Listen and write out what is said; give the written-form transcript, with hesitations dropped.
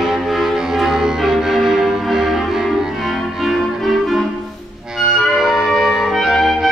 (no speech)